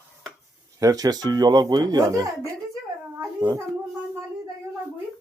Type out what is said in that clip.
Herkesi yola koyuyor yani. O da dedi ki Ali'yi de Molla'nın Ali'yi de yola koyup.